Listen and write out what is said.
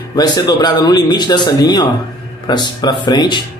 Vai ser dobrada no limite dessa linha, ó, pra frente.